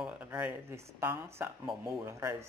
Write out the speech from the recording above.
Resistance សមមូល។